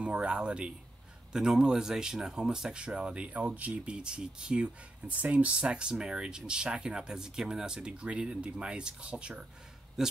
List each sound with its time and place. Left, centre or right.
0.0 s speech: right
10.0 s speech: centre